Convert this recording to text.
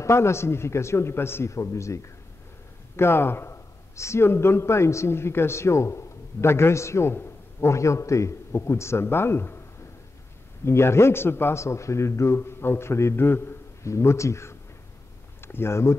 Pas la signification du passif en musique. Car si on ne donne pas une signification d'agression orientée au coup de cymbale, il n'y a rien qui se passe entre les deux motifs. Il y a un motif.